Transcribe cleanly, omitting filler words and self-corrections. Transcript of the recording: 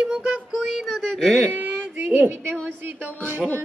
もかっこいいのでね、ぜひ見てほしいと思います。